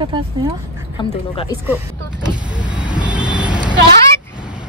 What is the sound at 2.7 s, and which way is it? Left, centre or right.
Vehicle, centre.